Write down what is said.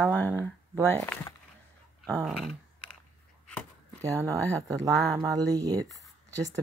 Eyeliner, black. Y'all know I have to line my lids just to